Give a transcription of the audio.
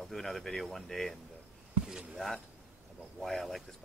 I'll do another video one day and get into that, about why I like this.